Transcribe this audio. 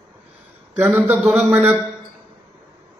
त्यानंतर 2च महिन्यात.